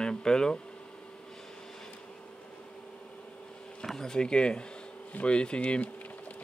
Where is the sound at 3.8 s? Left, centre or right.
Centre.